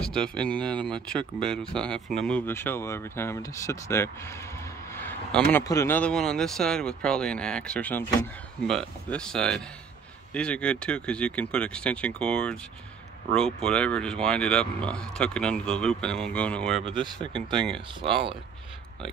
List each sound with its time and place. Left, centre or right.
0.0 s speech: centre
17.2 s speech: centre
17.6 s speech: centre